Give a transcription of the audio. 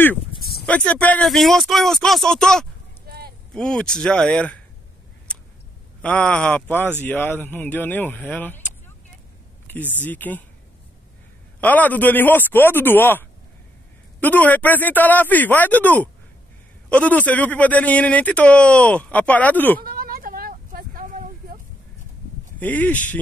Como é que você pega, Jefinho? Enroscou, enroscou, soltou. Putz, já era. Ah, rapaziada, não deu nem um ré, ó. Que zica, hein? Olha lá, Dudu, ele enroscou, Dudu, ó. Dudu, representa lá, filho. Vai, Dudu. Ô, Dudu, você viu o pipa dele indo e nem tentou aparar, Dudu? Não tava não, tava mais longe que eu. Ixi.